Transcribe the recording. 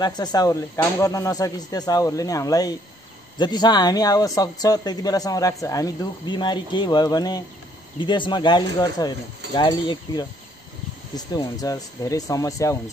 राख्छ साहुहरूले। काम गर्न नसकेपछि त्यो साहुहरूले नि हामीलाई जतिसम्म हामी अब सक्छ त्यति बेलासम्म राख्छ। हामी दुख बिमारी केही भयो भने विदेशमा गाली गर्छ, हेर्नु गाली एकतिर त्यस्तो हुन्छ, धेरै समस्या हुन्छ।